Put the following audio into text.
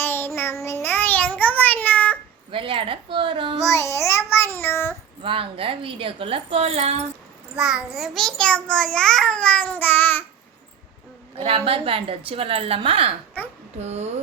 நம்ம எங்க பண்ணோம்? விளையாட போறோம். போயில பண்ணோம். வாங்க வீடியோக்குள்ள போலாம். வாங்க வீட்டை போலாம் வாங்க. ரப்பர் பேண்ட் வச்சு விளையாடலாமா? 2.